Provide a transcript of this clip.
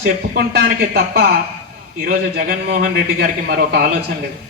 చెప్పుకుంటానికి తప్ప ఈరోజు జగన్మోహన్ రెడ్డి గారికి మరొక ఆలోచన లేదు.